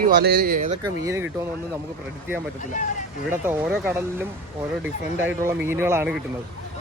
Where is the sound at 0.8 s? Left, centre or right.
Centre.